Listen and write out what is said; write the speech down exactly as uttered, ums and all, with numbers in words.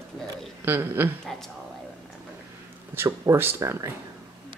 Lily. Mm-hmm. That's all I remember. What's your worst memory?